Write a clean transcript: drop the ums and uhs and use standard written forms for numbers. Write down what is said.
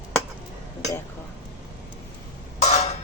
দেখো।